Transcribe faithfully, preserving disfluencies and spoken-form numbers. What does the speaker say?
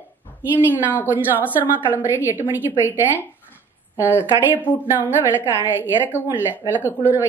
Evening நான் கொஞ்சம் அவசரமாக கிளம்புறேன்னு எட்டு மணிக்கு போயிட்டேன். கடையை பூட்டினவங்க விளக்க இறக்கவும் இல்லை, விளக்க குளிர.